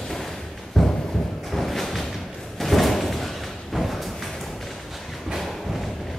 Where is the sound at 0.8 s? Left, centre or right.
Centre.